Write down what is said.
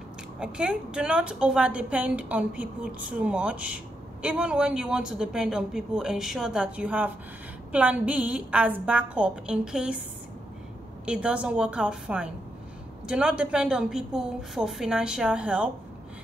Okay, do not over depend on people too much. Even when you want to depend on people, ensure that you have plan B as backup in case it doesn't work out fine. Do not depend on people for financial help.